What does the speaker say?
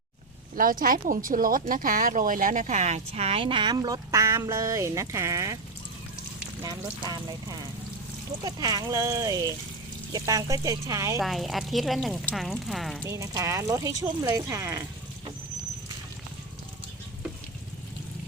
เราใช้ผงชูรสนะคะ โรยแล้วนะคะ ใช้น้ำลดตามเลยนะคะ น้ำลดตามเลยค่ะ ทุกกระถางเลยยายปังก็จะใช้ ใส่อาทิตย์ละ1 ครั้งค่ะ นี่นะคะลดให้ชุ่มเลยค่ะ